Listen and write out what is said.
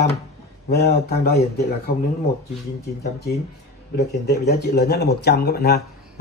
Với thang đo hiển thị là 0 đến 1999.9, được hiển thị với giá trị lớn nhất là 100 các bạn ha.